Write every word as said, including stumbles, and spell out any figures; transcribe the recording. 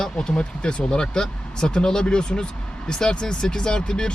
Otomatik vites olarak da satın alabiliyorsunuz. İsterseniz sekiz artı bir.